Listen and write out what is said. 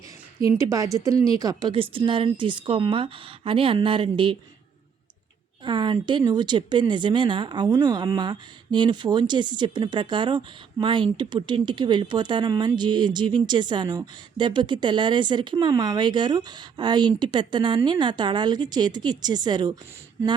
ఇంటి బాధ్యతలు నీకు అప్పగిస్తున్నారని తీసుకో అమ్మా అని అన్నారండి. అంటే నువ్వు చెప్పేది నిజమేనా? అవును అమ్మ, నేను ఫోన్ చేసి చెప్పిన ప్రకారం మా ఇంటి పుట్టింటికి వెళ్ళిపోతానమ్మని జీవించేశాను. దెబ్బకి తెల్లారేసరికి మా మావయ్య గారు ఆ ఇంటి పెత్తనాన్ని నా తాళాలకి చేతికి ఇచ్చేశారు. నా.